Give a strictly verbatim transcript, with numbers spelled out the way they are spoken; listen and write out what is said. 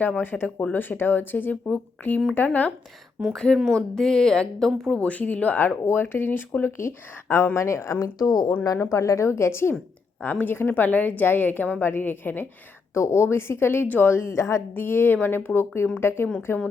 আমার সাথে করলো সেটা হচ্ছে যে পুরো ক্রিমটা না মুখের মধ্যে একদম পুরো বসিয়ে দিল। আর ও একটা জিনিস করলো কি, মানে আমি তো অন্যান্য পার্লারেও গেছি, আমি যেখানে পার্লারে যাই আর কি আমার বাড়ির এখানে, তো ও বেসিক্যালি জল হাত দিয়ে মানে পুরো ক্রিমটাকে মুখের মধ্যে।